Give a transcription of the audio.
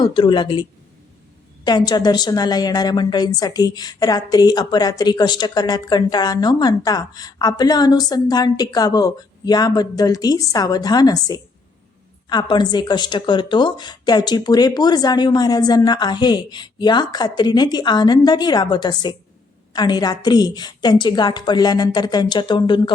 उतरू लागली. त्यांच्या दर्शनाला येणाऱ्या मंडळींसाठी रात्री अपरात्री कष्ट करण्यात कंटाळा न मानता आपलं अनुसंधान टिकावं याबद्दल ती सावधान असे. आपण जे कष्ट करतो त्याची पुरेपूर जाणीव महाराजांना आहे या खात्रीने ती आनंदाने राबत असे. आणि रात्री त्यांची गाठ पडल्यानंतर त्यांच्या तोंडून.